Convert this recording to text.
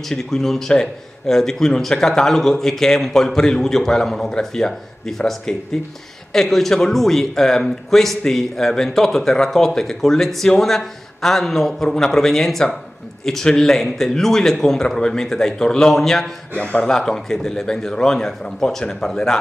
Di cui non c'è catalogo e che è un po' il preludio poi alla monografia di Fraschetti. Ecco, dicevo, lui questi 28 terracotte che colleziona hanno una provenienza eccellente, lui le compra probabilmente dai Torlonia, abbiamo parlato anche delle vendite Torlonia, fra un po' ce ne parlerà.